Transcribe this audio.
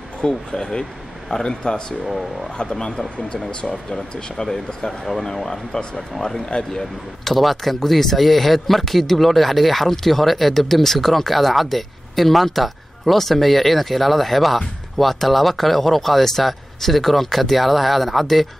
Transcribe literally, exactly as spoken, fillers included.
Kow ka ahayd arrintaasi oo hadda maanta runtii naga soo afjarantay. Shaqada ay dadka qabanayaan waa arrintaas, laakiin waa arrin aad iyo aad muhiim. Toddobaadkan gudihiisa ayay ahayd markii dib loo dhagax dhigay xaruntii hore ee debdemiska garoonka Aadan Cadde. In maanta loo sameeyay ciidanka ilaalada xeebaha waa tallaabo kale oo hor u qaadaysaa sida garoonka diyaaradaha Aadan Cadde.